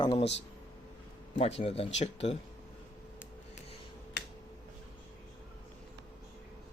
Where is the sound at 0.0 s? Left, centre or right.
Left.